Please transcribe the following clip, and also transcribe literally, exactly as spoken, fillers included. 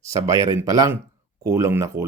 Sa bayarin pa lang, kulang na kulang.